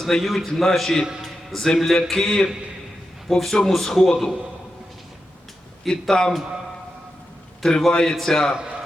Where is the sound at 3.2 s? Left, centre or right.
Centre.